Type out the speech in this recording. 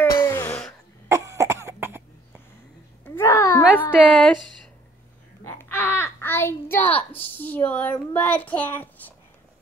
Mustache. I got your mustache.